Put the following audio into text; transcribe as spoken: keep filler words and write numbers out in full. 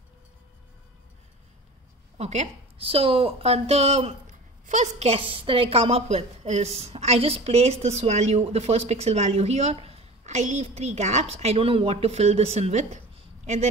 Okay, so, uh, the first guess that I come up with is I just place this value, the first pixel value here. I leave three gaps. I don't know what to fill this in with. And then